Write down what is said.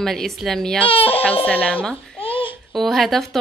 الإسلامية بصحة وسلامه. وهذا فطور.